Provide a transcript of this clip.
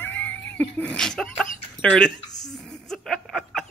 There it is.